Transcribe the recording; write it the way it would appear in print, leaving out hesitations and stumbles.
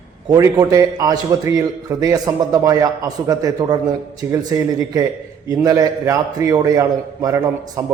കോഴിക്കോട്ടെ ആശുപത്രിയിൽ ഹൃദയ സംബന്ധമായ അസുഖത്തെ തുടർന്ന് ചികിത്സയിലിരിക്കെ ഇന്നലെ രാത്രിയോടെയാണ് മരണം.